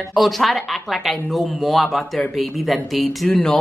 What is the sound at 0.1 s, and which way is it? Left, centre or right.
Speech, centre.